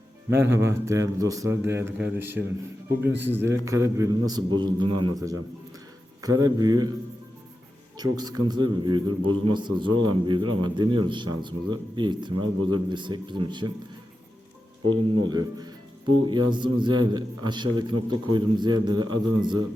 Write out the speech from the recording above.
Merhaba değerli dostlar, değerli kardeşlerim. Bugün sizlere kara büyünün nasıl bozulduğunu anlatacağım. Kara büyü çok sıkıntılı bir büyüdür. Bozulması da zor olan büyüdür ama deniyoruz şansımızı. Bir ihtimal bozabilirsek bizim için olumlu oluyor. Bu yazdığımız yerde, aşağıdaki nokta koyduğumuz yerlere adınızı,